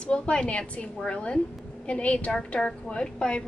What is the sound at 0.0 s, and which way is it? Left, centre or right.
A woman's voice, centre.